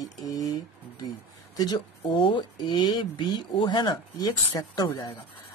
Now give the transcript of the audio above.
A B, तो जो OABO है ना, ये एक सेक्टर हो जाएगा।